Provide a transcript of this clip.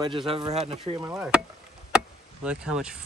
Wedges I've ever had in a tree in my life. Look how much